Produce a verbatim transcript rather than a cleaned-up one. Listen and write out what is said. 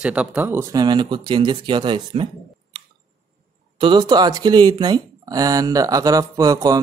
Setup था उसमें मैंने कुछ चेंजेस किया था इसमें। तो दोस्तों आज के लिए इतना ही। एंड अगर आप।